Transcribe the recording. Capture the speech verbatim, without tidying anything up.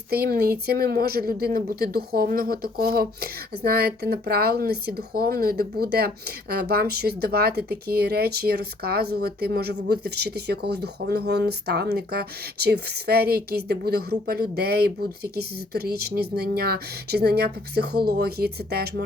Таємницями, може людина бути духовного такого, знаєте, направленості духовної, де буде вам щось давати, такі речі, розказувати, може, ви будете вчитись у якогось духовного наставника, чи в сфері якійсь, де буде група людей, будуть якісь езотеричні знання, чи знання по психології, це теж може.